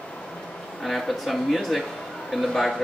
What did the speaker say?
And I put some music in the background.